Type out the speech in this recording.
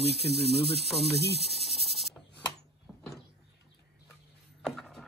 We can remove it from the heat.